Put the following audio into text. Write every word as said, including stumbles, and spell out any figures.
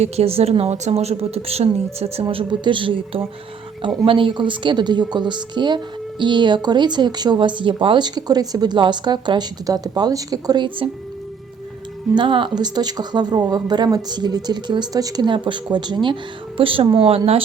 Яке зерно, це може бути пшениця, це може бути жито. У мене є колоски, я додаю колоски. І кориця, якщо у вас є палички кориці, будь ласка, краще додати палички кориці. На листочках лаврових беремо цілі, тільки листочки не пошкоджені. Пишемо наші.